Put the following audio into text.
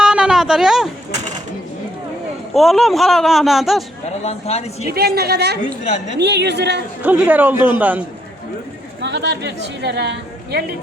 Lahana ne kadar ya? Oğlum kara lahana kadar. Karalan tanesi Biber ne kadar? 100 lira anne. Niye 100 lira? Kıl biber olduğundan. Ne kadar bir şeyler ha? Yerli.